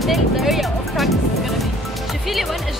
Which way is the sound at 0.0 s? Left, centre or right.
Centre.